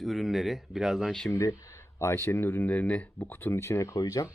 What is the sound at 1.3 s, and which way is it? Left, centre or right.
Speech, left.